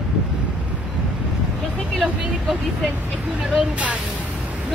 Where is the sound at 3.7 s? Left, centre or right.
Right.